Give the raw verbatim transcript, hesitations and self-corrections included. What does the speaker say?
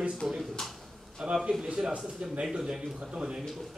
Supportive थे। अब आपके ग्लेशियर आस्ते आस्ते जब मेल्ट हो जाएंगे, वो खत्म हो जाएंगे, तो।